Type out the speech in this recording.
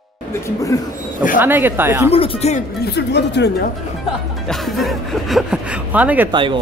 근데 김블루. 야, 화내겠다, 야. 김블루 두탱이 입술 누가 터뜨렸냐? 화내겠다, 이거.